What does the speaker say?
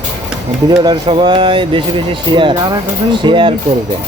ভিডিওটা সবাই বেশি বেশি শেয়ার করবেন।